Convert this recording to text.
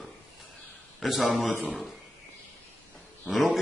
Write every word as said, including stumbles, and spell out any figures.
ეს არ მოეწონათ. რო.